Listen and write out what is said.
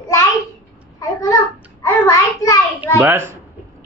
Light चालू करो. अरे, white light. बस.